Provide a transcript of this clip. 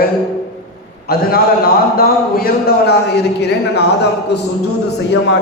அதனால நான் தான் உயர்ந்தவனாக இருக்கிறேன், நான் ஆதாமுக்கு சுஜூது செய்ய.